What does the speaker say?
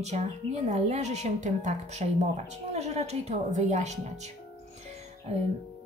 Nie należy się tym tak przejmować. Należy raczej to wyjaśniać.